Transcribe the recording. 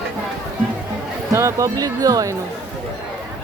તમે પબ્લિક જોવો એનું.